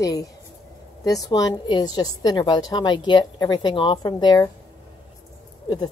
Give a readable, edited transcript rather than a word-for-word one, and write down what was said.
See, this one is just thinner. By the time I get everything off from there, the